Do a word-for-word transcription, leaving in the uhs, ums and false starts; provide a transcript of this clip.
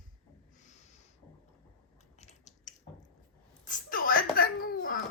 Что это такое?